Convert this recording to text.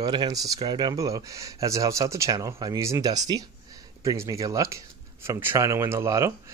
Go ahead and subscribe down below as it helps out the channel. I'm using Dusty. It brings me good luck from trying to win the lotto.